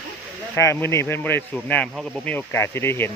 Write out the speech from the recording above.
ถ้ามื้อนี้เพิ่นบ่ได้สูบน้ำเฮาก็บ่มีโอกาสที่ได้เห็น